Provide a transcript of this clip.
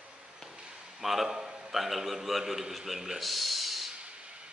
Maret tanggal 22 2019.